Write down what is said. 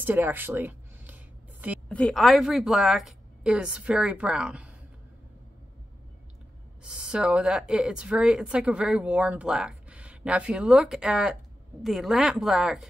It actually, the ivory black is very brown. So that it's like a very warm black. Now, if you look at the lamp black,